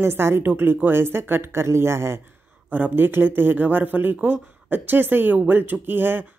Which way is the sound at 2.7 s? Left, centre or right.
Right.